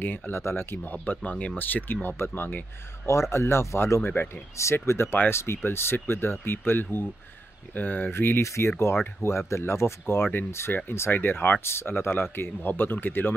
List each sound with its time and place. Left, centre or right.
0.0 s speech: left
1.1 s speech: left
1.6 s speech: left
3.1 s speech: left
8.1 s speech: left